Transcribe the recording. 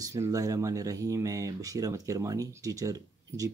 बिस्मिल्लाहिर्रहमानिर्रहीम। मैं बशीर अहमद किरमानी, टीचर।